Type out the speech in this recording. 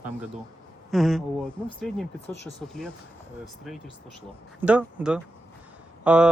Году. Угу. Вот. Ну, в среднем 500-600 лет строительство шло. Да. А.